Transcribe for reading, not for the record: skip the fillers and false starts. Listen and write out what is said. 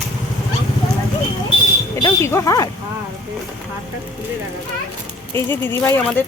এটাও কি গো হার? এই যে দিদিভাই আমাদের।